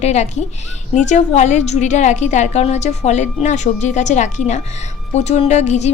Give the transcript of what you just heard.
রাখি। নিচেও ফলের ঝুড়িটা রাখি, তার কারণ হচ্ছে ফলের না সবজির কাছে রাখি না, প্রচণ্ড ঘিজি।